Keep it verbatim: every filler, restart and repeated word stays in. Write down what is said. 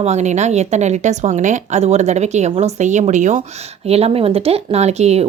வாங்கினேன்னா எத்தனை லிட்டர்ஸ் வாங்கினேன், அது ஒரு தடவைக்கு எவ்வளோ செய்ய முடியும், எல்லாமே வந்துட்டு நாளைக்கு.